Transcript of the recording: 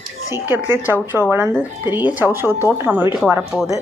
சீக்கிரத்துலேயே சௌசௌ வளர்ந்து பெரிய சௌசௌ தோட்டம் நம்ம வீட்டுக்கு வரப்போகுது.